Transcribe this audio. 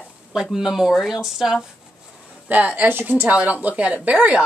Like memorial stuff that, as you can tell, I don't look at it very